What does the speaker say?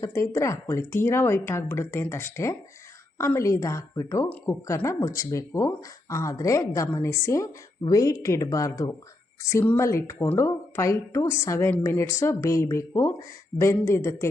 ಇದ್ದರೆ ಹಾಕ್ಕೊಳ್ಳಿ, ತೀರಾ ವೈಟ್ ಆಗಿಬಿಡುತ್ತೆ ಅಂತ ಅಷ್ಟೇ. ಆಮೇಲೆ ಇದು ಹಾಕ್ಬಿಟ್ಟು ಕುಕ್ಕರ್ನ ಮುಚ್ಚಬೇಕು. ಆದರೆ ಗಮನಿಸಿ, ವೆಯ್ಟ್ ಇಡಬಾರ್ದು. ಸಿಮ್ಮಲ್ಲಿ ಇಟ್ಕೊಂಡು 5 to 7 minutes ಬೇಯಬೇಕು. ಬೆಂದಿದ್ದು.